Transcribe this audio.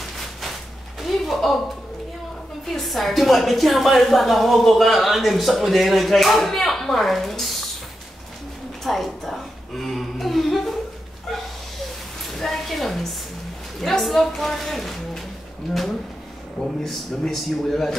You even hug. You know, I feel sorry. Too much, mi can't buy bag a hug hug and dem something deh, you know, like hug mi up, man. Tighter. Like, you know, miss me. You just love porn, you know. No. But miss you with a lot.